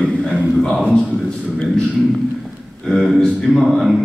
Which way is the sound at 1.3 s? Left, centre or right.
Centre.